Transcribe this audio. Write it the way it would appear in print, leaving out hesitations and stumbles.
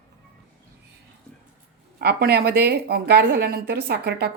आपण यामध्ये गार झाल्यानंतर साखर टाकू.